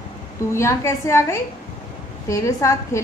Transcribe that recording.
तू यहाँ कैसे आ गई? तेरे साथ खेल।